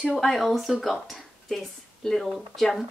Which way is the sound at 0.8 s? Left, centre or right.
Centre.